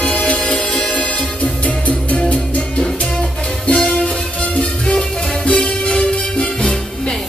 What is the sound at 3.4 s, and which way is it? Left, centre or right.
Music, left.